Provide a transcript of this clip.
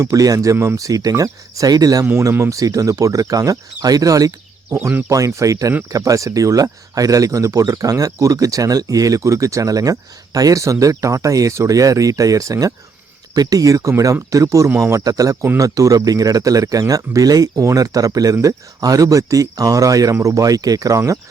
3.5 mm சீட்டுங்க. சைடில் 3 mm seat வந்து போட்டிருக்காங்க. Hydraulic 1.5 ton capacity உள்ள ஹைட்ராலிக் வந்து போட்டிருக்காங்க. குறுக்கு சேனல் 7 குறுக்கு சேனலுங்க. டயர்ஸ் வந்து டாடா ஏஸுடைய ரீ டயர்ஸுங்க. பெட்டி இருக்கும் இடம் திருப்பூர் மாவட்டத்தில் குன்னத்தூர் அப்படிங்கிற இடத்துல இருக்காங்க. விலை ஓனர் தரப்பிலிருந்து 66,000 ரூபாய் கேட்குறாங்க.